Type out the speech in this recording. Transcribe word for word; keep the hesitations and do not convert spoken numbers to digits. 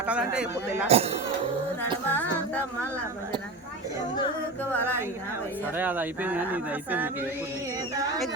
సరే, అది అయిపోయింది కానీ ఇది అయిపోయింది. ఇప్పుడు.